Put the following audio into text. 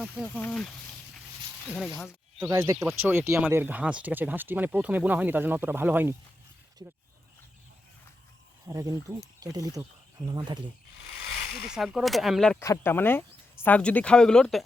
এখন এখানে ঘাস। তো গাছ দেখতে পাচ্ছ, এটি আমাদের ঘাস, ঠিক আছে। ঘাসটি মানে প্রথমে বোনা হয়নি, তার জন্য অতটা ভালো হয়নি, ঠিক আছে। এরা কিন্তু কেটে নিত না থাকলে। যদি শাক করো তো অ্যামলার খাট্টা, মানে শাক যদি খাও এগুলোর তো।